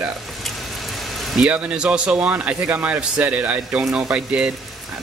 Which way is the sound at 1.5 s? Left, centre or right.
Centre.